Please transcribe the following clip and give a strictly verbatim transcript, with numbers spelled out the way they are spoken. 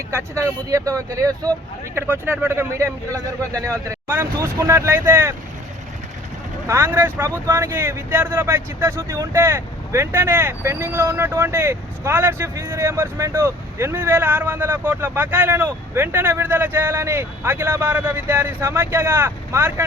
ఖచ్చితంగా బుద్ధి చెప్తామని తెలియజేస్తూ ఇక్కడికి వచ్చినటువంటి మీడియా మిత్రులందరూ కూడా ధన్యవాదాలు. మనం చూసుకున్నట్లయితే కాంగ్రెస్ ప్రభుత్వానికి విద్యార్థులపై చిత్తశుద్ధి ఉంటే వెంటనే పెండింగ్లో ఉన్నటువంటి scholarship fee reimbursement ఎనిమిది వేల ఆరు వందల కోట్ల బకాయిలను వెంటనే విడుదల చేయాలని అఖిల భారత విద్యార్థి సమాఖ్యగా మార్కండ్.